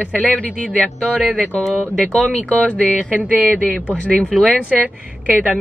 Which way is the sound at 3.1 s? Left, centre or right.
Right.